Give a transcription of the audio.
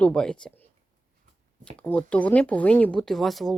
Подобається. От, то вони повинні бути у вас.